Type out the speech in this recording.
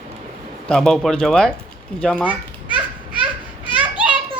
ધાબા ઉપર જવાય ત્રીજામાં?